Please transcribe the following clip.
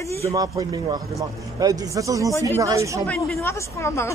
Demain, après une baignoire. Demain. De toute façon, je vous filmerai les chambres. Je prends pas une baignoire, je prends un bain.